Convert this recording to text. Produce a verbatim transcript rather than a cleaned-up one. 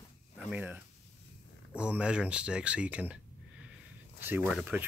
I mean a little measuring stick so you can see where to put